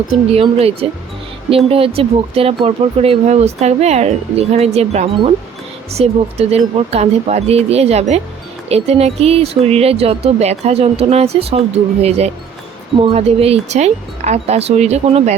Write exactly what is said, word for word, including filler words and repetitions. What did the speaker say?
নতুন নিয়ম রয়েছে। নিয়মটা হচ্ছে ভক্তেরা পরপর করে এভাবে বসে থাকবে, আর যেখানে যে ব্রাহ্মণ সে ভক্তদের উপর কাঁধে পা দিয়ে দিয়ে যাবে। এতে নাকি শরীরে যত ব্যথা যন্ত্রণা আছে সব দূর হয়ে যায় মহাদেবের ইচ্ছায়, আর তার শরীরে কোনো ব্যথা।